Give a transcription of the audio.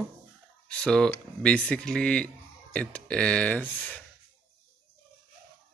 So basically it is.